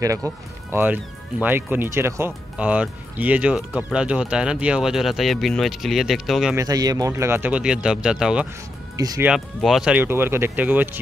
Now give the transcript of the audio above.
रखो और माइक को नीचे रखो। और ये जो कपड़ा जो होता है ना दिया हुआ जो रहता है, ये बिन नॉइज के लिए देखते होंगे हमेशा ये माउंट लगाते हो तो ये दब जाता होगा, इसलिए आप बहुत सारे यूट्यूबर को देखते हो वो।